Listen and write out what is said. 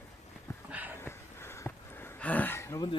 여러분들.